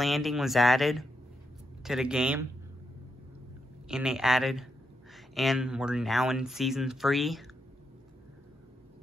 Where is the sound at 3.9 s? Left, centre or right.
Centre.